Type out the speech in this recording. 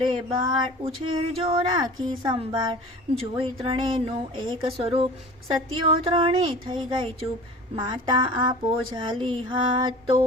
રે બાળ, ઉછેરજો રાખી સંભાળ. જોઈ ત્રણેયનું એક સ્વરૂપ, સતીઓ ત્રણે થઈ ગઈ ચૂપ. માતા આપો ઝાલી હાથ તો.